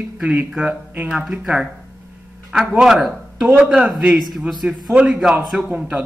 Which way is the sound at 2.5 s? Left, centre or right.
Centre.